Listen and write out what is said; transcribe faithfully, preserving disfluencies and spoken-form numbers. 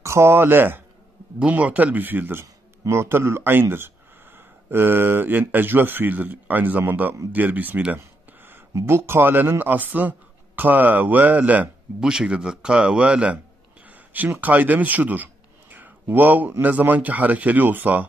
Kale. Bu mu'tel bir fiildir. Mu'telül ayn'dir. Ee, yani ecvef fiildir aynı zamanda diğer bir ismiyle. Bu kalenin aslı kavele. Bu şekildedir. Kavele. Şimdi kaidemiz şudur. Vav ne zaman ki harekeli olsa,